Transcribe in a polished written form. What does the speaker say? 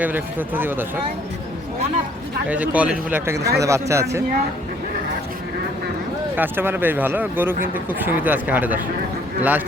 এবার একটু তথ্য দিব দর্শক। এই যে কোয়ালিটিগুলো একটা কিন্তু সাথে বাচ্চা আছে, কাস্টমার বেশ ভালো, গরু কিন্তু খুব সীমিত আজকে হাটে দর্শক। লাস্ট।